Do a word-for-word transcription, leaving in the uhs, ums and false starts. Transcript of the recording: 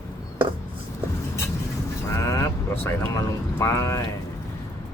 มาเราใส่น้ำมันลงไป